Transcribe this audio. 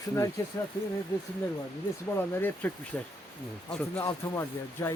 Şunun arkasına hatırlıyorum, hep resimler vardı. Resim olanları hep sökmüşler. Evet, Altında altın var diye. Cay.